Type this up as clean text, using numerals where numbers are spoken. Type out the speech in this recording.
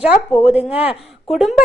போதுங்க. குடும்ப.